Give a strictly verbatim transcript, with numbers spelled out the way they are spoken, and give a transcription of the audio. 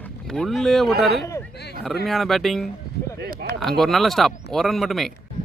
உள்ளே போட்டார். அருமையான பேட்டிங். அங்கே ஒரு நல்ல ஸ்டாப், ஒரு ரன் மட்டுமே.